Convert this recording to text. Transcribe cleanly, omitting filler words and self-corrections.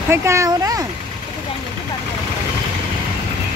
खै कहाँ हो र?